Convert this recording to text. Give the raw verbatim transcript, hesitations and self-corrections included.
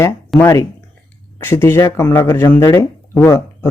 कुमारी क्षितिजा कमलाकर जमदडे व.